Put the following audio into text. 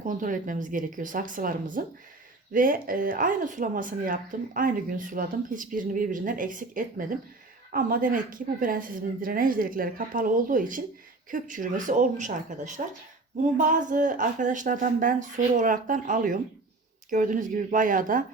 Kontrol etmemiz gerekiyor saksılarımızın. Ve aynı sulamasını yaptım. Aynı gün suladım. Hiçbirini birbirinden eksik etmedim. Ama demek ki bu prensesimin drenaj delikleri kapalı olduğu için kök çürümesi olmuş arkadaşlar. Bunu bazı arkadaşlardan ben soru olaraktan alıyorum. Gördüğünüz gibi bayağı da.